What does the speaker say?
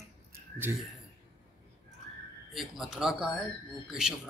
जी। ये है। एक मथुरा का है, वो केशव।